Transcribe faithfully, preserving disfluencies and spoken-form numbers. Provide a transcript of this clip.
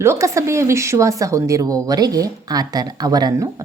ಲೋಕಸಭೆಯ ವಿಶ್ವಾಸ ಹೊಂದಿರುವವರೆಗೆ ಆತ ಅವರನ್ನು.